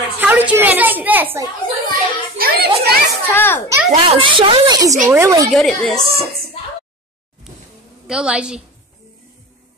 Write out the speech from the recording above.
How did you manage like this? Like, wow, Charlotte is really good at this. Go, Lige.